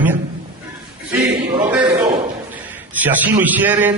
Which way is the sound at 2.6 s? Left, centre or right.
Centre.